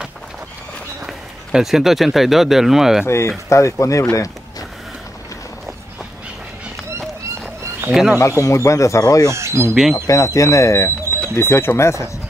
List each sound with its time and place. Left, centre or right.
1.0 s speech: centre
3.1 s speech: left
4.1 s a sound: left
7.9 s speech: centre
8.2 s speech: left
9.3 s speech: right
9.9 s speech: left